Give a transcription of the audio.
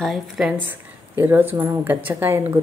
Hi friends, ఈరోజు మనం గచ్చకాయను.